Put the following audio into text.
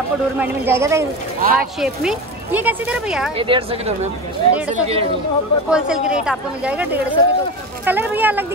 आपको डोरमेट मिल जाएगा heart shape में। ये कैसे दे रहे भैया? ये 150 की दो मैम। 150 की होलसेल के रेट आपको मिल जाएगा, 150 के दो। कलर भैया अलग।